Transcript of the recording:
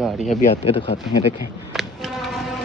आ रही है, अभी आते हैं दिखाते हैं। देखें।